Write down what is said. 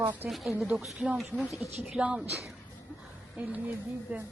Bu hafta 59 kilo almışım, biliyor musun? 2 kilo almış. 57 idi.